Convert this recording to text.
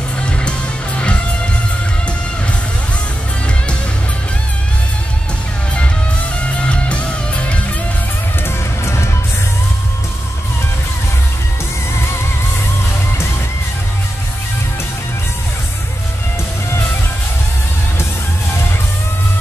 (no speech)